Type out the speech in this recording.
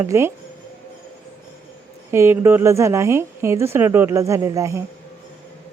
हे एक डोरलं झालं आहे, हे दुसरं डोरलं झालेलं आहे.